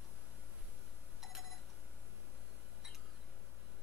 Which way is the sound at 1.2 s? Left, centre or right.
Centre.